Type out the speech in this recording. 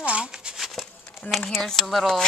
And then here's the little